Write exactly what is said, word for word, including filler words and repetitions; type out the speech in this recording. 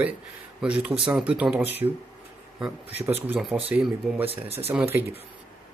Moi, je trouve ça un peu tendancieux. Hein, je sais pas ce que vous en pensez, mais bon, moi, ça, ça, ça m'intrigue.